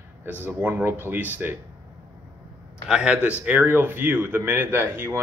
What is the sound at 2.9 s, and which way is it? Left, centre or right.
Speech, centre.